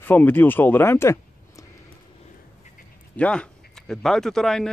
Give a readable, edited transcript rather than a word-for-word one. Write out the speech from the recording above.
Van Mytylschool de Ruimte. Ja, het buitenterrein